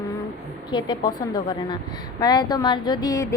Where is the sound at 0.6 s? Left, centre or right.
Centre.